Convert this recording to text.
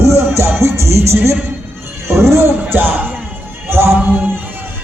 เริ่มจากวิถีชีวิต เริ่มจากความ